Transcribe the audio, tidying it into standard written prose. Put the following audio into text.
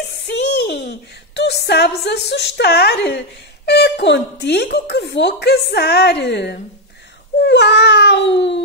Sim, tu sabes assustar. É contigo que vou casar. Uau!